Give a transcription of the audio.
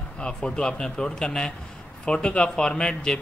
Photo आपने upload करना है। फ़ोटो का फॉर्मेट।